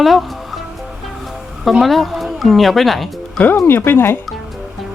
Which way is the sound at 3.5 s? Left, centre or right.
Left.